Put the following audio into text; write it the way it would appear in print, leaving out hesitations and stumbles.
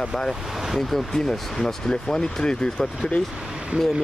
Guanabara, em Campinas. Nosso telefone 3243 66.